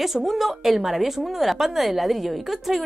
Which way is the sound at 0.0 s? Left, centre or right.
Centre.